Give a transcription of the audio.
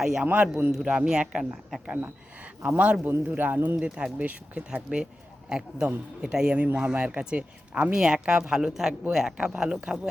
আমার বন্ধুরা, আমি একা না, একা না, আমার বন্ধুরা আনন্দে থাকবে, সুখে থাকবে, একদম। এটাই আমি মহামায়ার কাছে, আমি একা ভালো থাকবো, একা ভালো খাবো।